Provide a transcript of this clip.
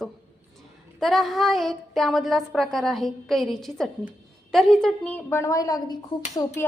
तर हा एक त्यामधलाच प्रकार आहे, कैरीची चटणी. तर ही चटणी बनवायला अगदी खूप सोपी.